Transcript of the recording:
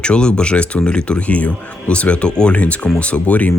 Очолив божественну літургію у Свято-Ольгинському соборі.